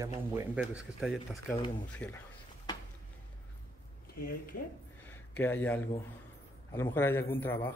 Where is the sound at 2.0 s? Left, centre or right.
Centre.